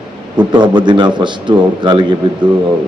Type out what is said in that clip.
ಹುಟ್ಟುಹಬ್ಬದ ದಿನ ಫಸ್ಟು ಅವ್ರ ಕಾಲಿಗೆ ಬಿದ್ದು.